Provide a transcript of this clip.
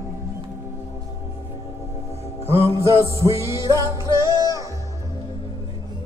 Comes as sweet and clear.